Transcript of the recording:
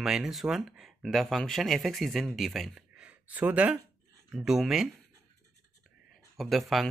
-1, the function fx isn't defined. So the domain of the